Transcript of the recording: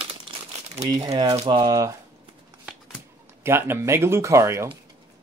We have gotten a Mega Lucario.